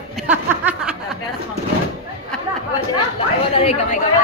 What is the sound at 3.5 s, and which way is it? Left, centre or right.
Speech, left.